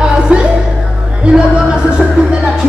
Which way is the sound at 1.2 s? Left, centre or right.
Centre.